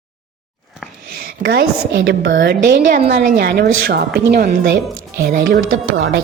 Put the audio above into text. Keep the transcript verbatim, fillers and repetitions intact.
Guys, എന്റെ ബർത്ത്ഡേന്റെ അന്നാണ് ഞാനിവിടെ ഷോപ്പിങ്ങിന് വന്നത്. ഏതായാലും ഇവിടുത്തെ പ്രോഡക്റ്റ്.